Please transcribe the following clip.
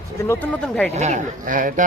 এটা নতুন নতুন ভ্যারাইটি নাকি এগুলো? হ্যাঁ, এটা।